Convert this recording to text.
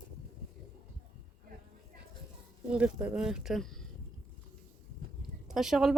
দেখতে পারেন একটা। তো সকল।